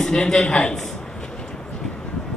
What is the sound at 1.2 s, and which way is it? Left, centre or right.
Vehicle, left.